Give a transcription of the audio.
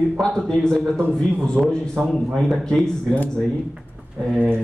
Quatro deles ainda estão vivos hoje, são ainda cases grandes aí.